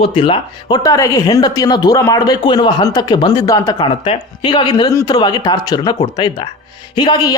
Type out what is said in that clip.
ಗೊತ್ತಿಲ್ಲ. ಒಟ್ಟಾರೆಯಾಗಿ ಹೆಂಡತಿಯನ್ನ ದೂರ ಮಾಡಬೇಕು ಎನ್ನುವ ಹಂತಕ್ಕೆ ಬಂದಿದ್ದ ಅಂತ ಕಾಣುತ್ತೆ. ಹೀಗಾಗಿ ನಿರಂತರವಾಗಿ ಟಾರ್ಚರ್ನ ಕೊಡ್ತಾ ಇದ್ದ. ಹೀಗಾಗಿ.